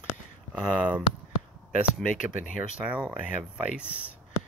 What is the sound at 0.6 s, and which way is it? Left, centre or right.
Speech, centre.